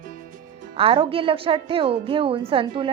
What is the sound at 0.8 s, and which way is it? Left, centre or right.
A woman's voice, right.